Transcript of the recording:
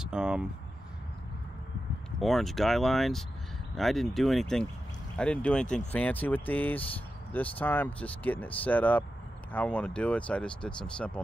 Orange guylines. I didn't do anything fancy with these this time, just getting it set up how I want to do it. So I just did some simple